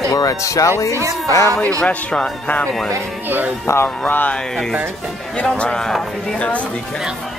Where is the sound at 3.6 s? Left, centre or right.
Left.